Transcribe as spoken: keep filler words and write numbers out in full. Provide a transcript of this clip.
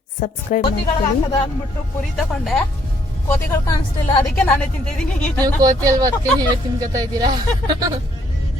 Subscribe ಮಾಡ್ಕೊಳ್ಳಿ. ಕೋತಿಗಳಿಗೆ ಹಾಕದ ಅಂದ್ಬಿಟ್ಟು ಪುರಿ ತಗೊಂಡೆ, ಕೋತಿಗಳು ಕಾಣಿಸ್ತಿಲ್ಲ, ಅದಕ್ಕೆ ನಾನೇ ತಿಂತಿದ್ದೀನಿ. ನೀವು ಕೋತಿ ಅಲ್ವಾ, ಅದಕ್ಕೆ ನೀವೇ ತಿನ್ಕೋತಾ ಇದ್ದೀರಾ.